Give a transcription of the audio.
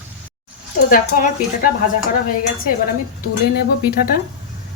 তো দেখো আমার পিঠাটা ভাজা করা হয়ে গেছে, এবার আমি তুলে নেব পিঠাটা।